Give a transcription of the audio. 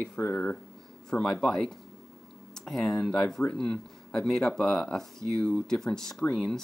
For my bike, and I've made up a few different screens.